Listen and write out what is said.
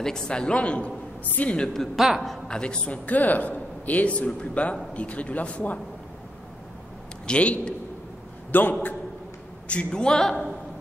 Avec sa langue, s'il ne peut pas, avec son cœur, et c'est le plus bas degré de la foi. Jade. Donc, tu dois